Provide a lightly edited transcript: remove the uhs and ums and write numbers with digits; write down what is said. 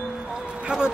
How about